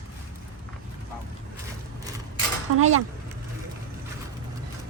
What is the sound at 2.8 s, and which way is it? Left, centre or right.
Speech, right.